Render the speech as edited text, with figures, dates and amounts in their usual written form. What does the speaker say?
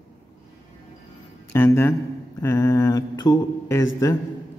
And then 2 as the